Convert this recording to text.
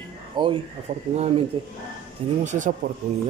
Hoy, afortunadamente, tenemos esa oportunidad.